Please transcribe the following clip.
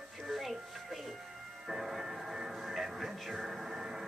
Too late, please. Adventure.